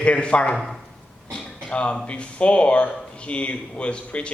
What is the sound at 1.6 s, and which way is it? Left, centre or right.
Speech, left.